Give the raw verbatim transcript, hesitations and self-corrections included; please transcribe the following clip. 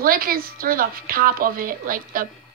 Glitches through the top of it, like the